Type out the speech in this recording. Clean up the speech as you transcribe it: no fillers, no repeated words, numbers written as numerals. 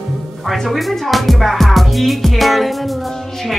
All right, so we've been talking about how he can change.